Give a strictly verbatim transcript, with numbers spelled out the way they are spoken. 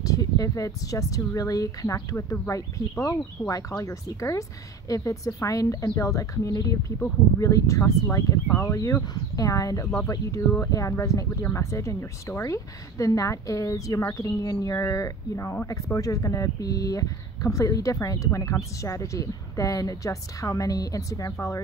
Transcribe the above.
To, if it's just to really connect with the right people, who I call your seekers, if it's to find and build a community of people who really trust, like, and follow you and love what you do and resonate with your message and your story, then that is your marketing and your, you know, exposure is gonna be completely different when it comes to strategy than just how many Instagram followers.